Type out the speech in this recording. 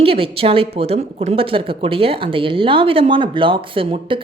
நீங்கள் வச்சாலே போதும், குடும்பத்தில் இருக்கக்கூடிய அந்த எல்லா விதமான பிளாக்ஸு, முட்டு.